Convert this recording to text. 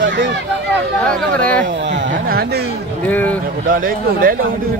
Apa kabar? Hana, hana. Dia. Ya, udah lego, lelong dia.